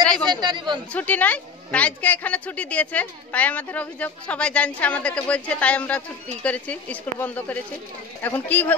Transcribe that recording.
ছুটি নাই, তাই আজকে এখানে ছুটি দিয়েছে, তাই আমাদের অভিযোগ সবাই জানছে, আমাদেরকে বলছে, তাই আমরা ছুটি করেছি, স্কুল বন্ধ করেছি। এখন কি?